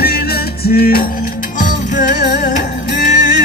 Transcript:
Bileti al beni.